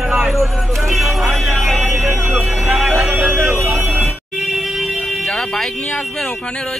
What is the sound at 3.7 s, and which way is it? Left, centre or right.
Music, right.